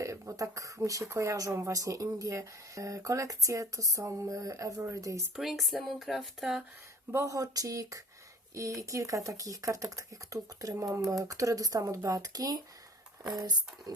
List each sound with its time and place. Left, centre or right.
0.0 s speech: right
5.4 s speech: centre
7.1 s speech: right